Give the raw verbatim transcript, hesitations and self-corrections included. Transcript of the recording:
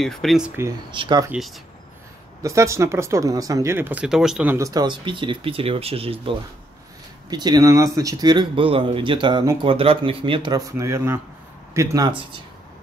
И, в принципе, шкаф есть. Достаточно просторно, на самом деле, после того, что нам досталось в Питере. В Питере вообще жизнь была. В Питере на нас на четверых было где-то, ну, квадратных метров, наверное, пятнадцать.